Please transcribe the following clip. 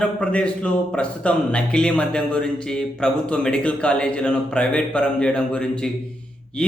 ఆంధ్రప్రదేశ్లో ప్రస్తుతం నకిలీ మద్యం గురించి, ప్రభుత్వ మెడికల్ కాలేజీలను ప్రైవేట్ పరం చేయడం గురించి ఈ